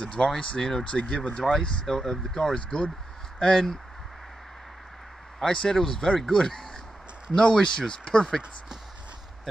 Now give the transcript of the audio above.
Advice, you know, to give advice if the car is good, and I said it was very good. No issues, perfect.